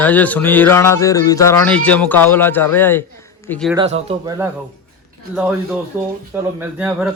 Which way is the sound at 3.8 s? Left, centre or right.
Right.